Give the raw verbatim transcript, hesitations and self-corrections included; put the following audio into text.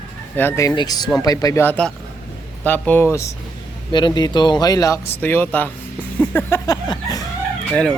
Ayan, T M X one five five yata. Tapos, meron dito Hilux, Toyota. Ayan o.